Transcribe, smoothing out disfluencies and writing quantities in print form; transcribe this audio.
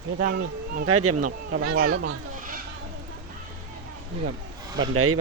นี่ทางนี้มันใช้เตรียมนกกำลังวานลบมา นี่ครับบันได